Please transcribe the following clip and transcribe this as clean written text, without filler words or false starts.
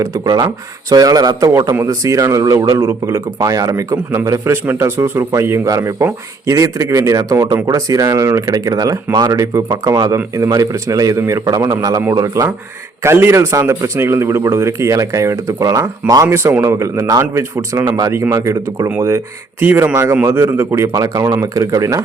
எடுத்துக்கொள்ளலாம். ஸோ அதனால் ரத்த ஓட்டம் வந்து சீரான உள்ள உடல் உறுப்புகளுக்கு பாய ஆரம்பிக்கும். நம்ம ரெஃப்ரெஷ்மெண்ட்டாக சுறுசுறுப்பாக இயங்க ஆரம்பிப்போம். இதயத்திற்கு வேண்டிய ரத்த ஓட்டம் கூட சீரான அளவில் கிடைக்கிறதால மாரடைப்பு, பக்கவாதம் இந்த மாதிரி பிரச்சனைலாம் எதுவும் ஏற்படாமல் நம்ம நலமோடு இருக்கலாம். கல்லீரல் சார்ந்த பிரச்சனைகளிலிருந்து விடுபடுவதற்கு ஏலக்காயை எடுத்துக்கொள்ளலாம். மாமிச உணவுகள், இந்த நான்வெஜ் ஃபுட்ஸ்லாம் நம்ம அதிகமாக எடுத்துக்கொள்ளும் போது, தீவிரமாக மது இருந்தக்கூடிய பழக்கம் நமக்கு இருக்குது அப்படின்னா